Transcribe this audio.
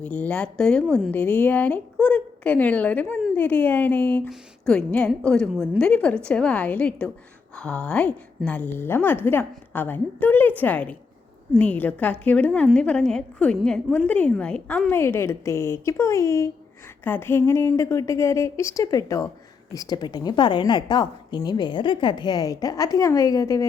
ഇല്ലാത്തൊരു മുന്തിരിയാണ്, കുറുക്കനുള്ളൊരു മുന്തിരിയാണ്. കുഞ്ഞൻ ഒരു മുന്തിരി പറിച്ച് വായിലിട്ടു. ഹായ്, നല്ല മധുരം. അവൻ തുള്ളിച്ചാടി. നീലുക്കാക്കയോട് നന്ദി പറഞ്ഞ് കുഞ്ഞൻ മുന്തിരിയുമായി അമ്മയുടെ അടുത്തേക്ക് പോയി. കഥ എങ്ങനെയുണ്ട് കൂട്ടുകാരെ? ഇഷ്ടപ്പെട്ടോ? ഇഷ്ടപ്പെട്ടെങ്കിൽ പറയണം കേട്ടോ. ഇനി വേറൊരു കഥയായിട്ട് അധികം വൈകാതെ.